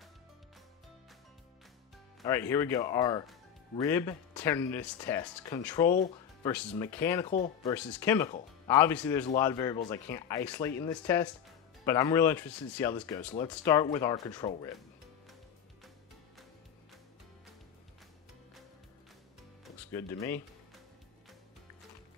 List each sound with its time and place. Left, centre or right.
2.2 s speech: centre
5.9 s speech: left
6.4 s speech: centre
7.3 s speech: left
7.7 s speech: centre
19.6 s music: centre